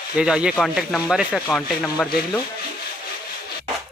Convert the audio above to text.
ले जाओ। ये कॉन्टैक्ट नंबर है, इसका कॉन्टैक्ट नंबर देख लो।